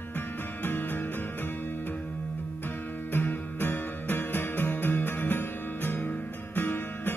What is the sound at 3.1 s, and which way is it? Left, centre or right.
Music, left.